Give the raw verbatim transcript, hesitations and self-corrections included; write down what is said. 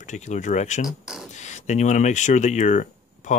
Particular direction. Then you want to make sure that your